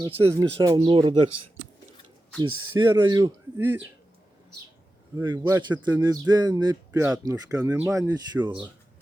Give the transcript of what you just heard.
Оце змішав Нордокс із серою і, як бачите, ніде не п'ятнушка, нема нічого.